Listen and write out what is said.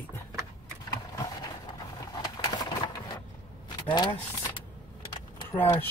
Bass Crash.